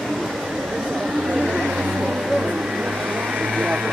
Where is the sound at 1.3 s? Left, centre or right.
Centre.